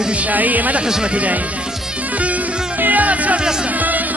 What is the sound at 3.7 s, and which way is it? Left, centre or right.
Music, right.